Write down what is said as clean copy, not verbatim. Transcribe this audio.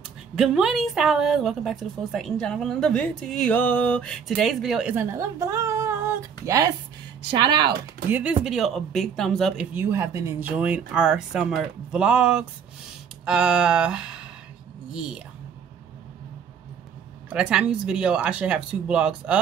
Good morning, stylers. Welcome back to the Full Style Channel for another video. Today's video is another vlog. Yes, shout out. Give this video a big thumbs up if you have been enjoying our summer vlogs. Yeah. By the time you use video, I should have two vlogs up.